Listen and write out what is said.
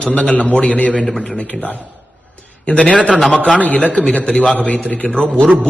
சொந்தங்கள் நம்மோடு இணைய வேண்டும் என்று நினைக்கின்றார்கள். இந்த நேரத்தில் நமக்கான இலக்கு மிக தெளிவாக வைத்திருக்கின்றோம். ஒரு.